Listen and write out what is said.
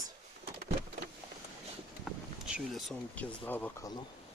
Şöyle son bir kez daha bakalım.